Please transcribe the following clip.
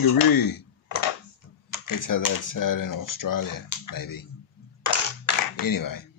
Kangaroo. That's how they'd say it in Australia, maybe. Anyway.